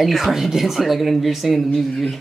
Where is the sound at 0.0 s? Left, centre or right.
Centre.